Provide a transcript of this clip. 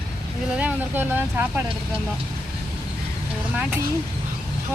இதில் தான் வந்திருக்கோம். இதில் தான் சாப்பாடு எடுத்துகிட்டு வந்தோம். ஒரு மாட்டி.